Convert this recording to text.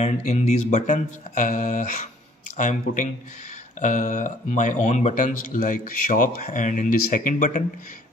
And in these buttons, I am putting my own buttons like shop, and in the second button